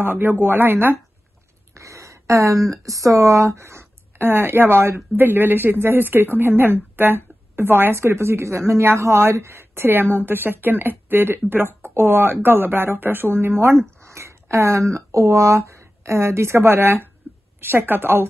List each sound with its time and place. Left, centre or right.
0.0 s speech: right
1.8 s speech: right